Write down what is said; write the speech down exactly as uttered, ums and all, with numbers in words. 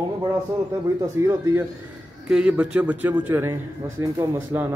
में बड़ा असर होता है, बड़ी तासीर होती है कि ये बच्चे बच्चे बुच्चे रहे, बस इनको मसला ना।